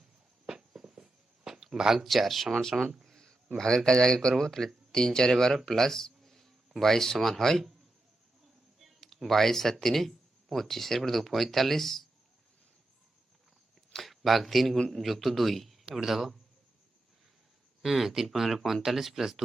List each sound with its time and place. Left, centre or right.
0.4 s writing: centre
2.0 s speech: centre
2.7 s speech: centre
3.8 s speech: centre
4.4 s speech: centre
9.2 s speech: centre
13.9 s speech: centre
17.8 s speech: centre